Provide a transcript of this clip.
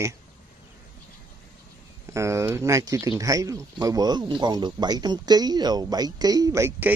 Nay chưa từng thấy luôn. Mỗi bữa cũng còn được 7-8 kg rồi, 7 kg, 7 kg.